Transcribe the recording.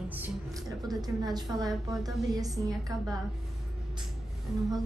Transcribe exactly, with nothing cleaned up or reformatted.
Era pra eu ter terminado de falar e a porta abrir assim e acabar. Mas não rolou.